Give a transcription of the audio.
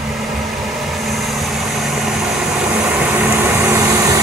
(no speech)